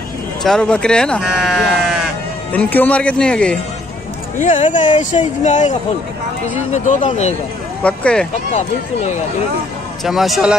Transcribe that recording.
चारों बकरे हैं ना, इनकी उम्र कितनी होगी? ये आएगा ऐसे इसमें आएगा फुल, इसी में दो दांत आएगा। पक्के? पक्का बिल्कुल होएगा, बिल्कुल। अच्छा माशाल्लाह।